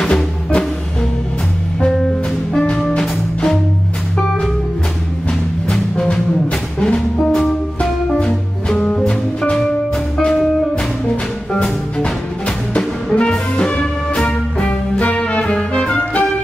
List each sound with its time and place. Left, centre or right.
0.0 s music: centre
1.8 s music: centre
5.7 s music: centre
9.4 s music: centre
11.5 s music: centre